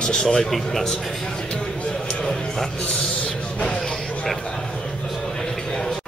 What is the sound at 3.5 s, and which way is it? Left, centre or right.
Music, left.